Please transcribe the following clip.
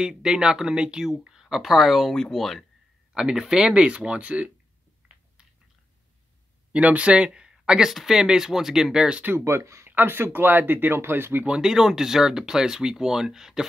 They not going to make you a priority on week 1. I mean, the fan base wants it. You know what I'm saying? I guess the fan base wants to get embarrassed too, but I'm so glad that they don't play us week 1. They don't deserve to play us week 1. The